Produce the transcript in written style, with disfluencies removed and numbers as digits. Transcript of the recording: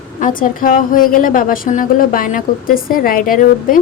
আচার খাওয়া হয়ে গেলে বাবা সোনাগুলো বায়না করতেছে রাইডারে উঠবে।